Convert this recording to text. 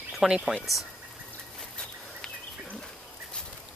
20 points.